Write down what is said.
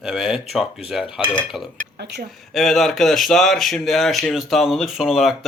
Evet, çok güzel. Hadi bakalım. Açıyorum. Evet arkadaşlar, şimdi her şeyimizi tamamladık. Son olarak da